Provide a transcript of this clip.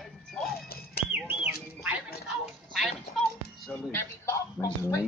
Salute. Pirates go, pirates go. Salute. Very long.